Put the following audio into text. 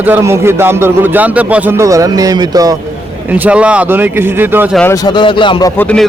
বাজারমুখী দাম দরগুলো জানতে পছন্দ করেন নিয়মিত, ইনশাল্লাহ আধুনিক কৃষিচিত্র চ্যানেলের সাথে থাকলে আমরা প্রতিনিয়ত।